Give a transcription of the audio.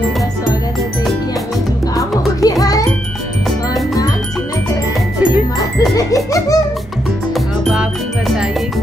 का स्वागत है। देखिए हमें जुकाम हो गया है और नाक छिनक रहा है, तो ये मार रही है। अब आप ही बताइए।